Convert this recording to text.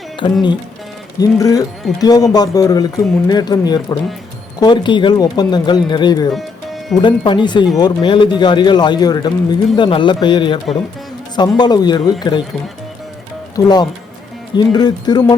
கன்னி, இன்று உத்தியோகம் பார்ப்பவர்களுக்கு முன்னேற்றம் ஏற்படும். கோரிக்கைகள் ஒப்பந்தங்கள் நிறைவேறும். உடன் பணி செய்வோர், மேலதிகாரிகள் ஆகியோரிடம் மிகுந்த நல்ல பெயர் ஏற்படும். சம்பள உயர்வு கிடைக்கும். துலாம், இன்று திருமண